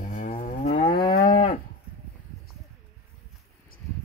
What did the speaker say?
(no speech)